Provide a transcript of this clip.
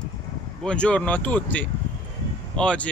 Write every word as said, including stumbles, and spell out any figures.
Buongiorno a tutti, oggi.